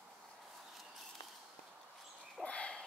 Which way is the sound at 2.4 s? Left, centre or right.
Centre.